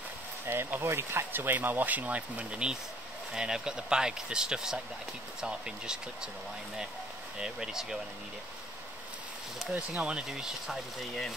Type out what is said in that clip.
I've already packed away my washing line from underneath, and I've got the bag, the stuff sack that I keep the tarp in, just clipped to the line there, ready to go when I need it. So the first thing I want to do is just tidy the